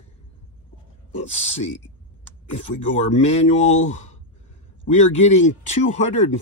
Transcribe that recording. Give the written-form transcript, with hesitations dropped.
Let's see. If we go our manual, we are getting 200.